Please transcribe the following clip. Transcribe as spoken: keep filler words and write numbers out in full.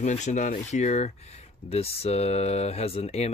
Mentioned on it here. This uh, has an A M.